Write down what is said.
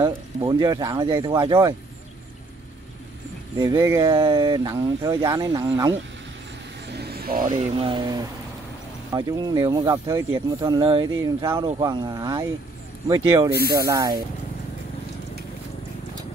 4 giờ sáng là dậy thu hoạch rồi. Để về cái nắng thời gian này nắng nóng có để mà nói chung nếu mà gặp thời tiết mà thuận lợi thì sao độ khoảng 20 triệu đến trở lại.